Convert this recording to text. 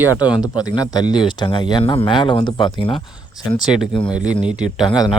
ஆட்டம் வந்து பார்த்திங்கன்னா தள்ளி வச்சிட்டாங்க. ஏன்னா மேலே வந்து பார்த்திங்கன்னா சென்சைடுக்கு வெளியே நீட்டி விட்டாங்க. அதனால்.